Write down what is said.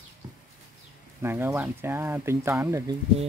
Là các bạn sẽ tính toán được cái.